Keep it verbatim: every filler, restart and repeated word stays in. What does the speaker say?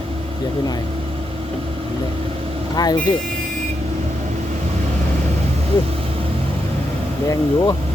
เสียไปหน่อย นั่นแหละ ไปลูกพี่ อื้อ แรงอยู่